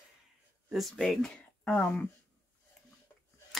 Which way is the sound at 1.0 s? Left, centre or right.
Centre.